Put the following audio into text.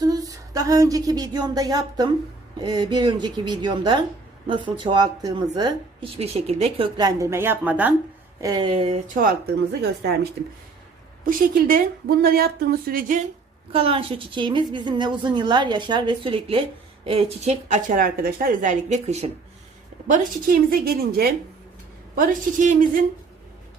Daha önceki videomda yaptım. Bir önceki videomda nasıl çoğalttığımızı, hiçbir şekilde köklendirme yapmadan çoğalttığımızı göstermiştim. Bu şekilde bunları yaptığımız sürece kalanço çiçeğimiz bizimle uzun yıllar yaşar ve sürekli çiçek açar arkadaşlar, özellikle kışın. Barış çiçeğimize gelince, barış çiçeğimizin